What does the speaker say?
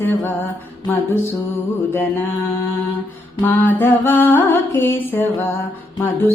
Madhusudana Madhava Keshava.